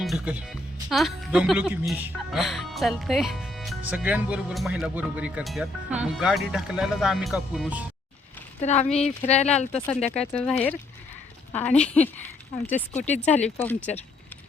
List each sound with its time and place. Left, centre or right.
0.0 s speech: centre
8.6 s speech: left
9.7 s speech: centre
12.9 s speech: left
13.2 s speech: centre